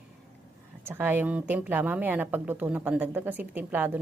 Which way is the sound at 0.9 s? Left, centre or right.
Centre.